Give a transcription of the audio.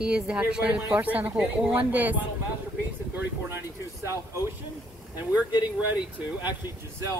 He is the actual person who owned this. Final masterpiece at 3492 South Ocean, and we're getting ready to, actually Giselle.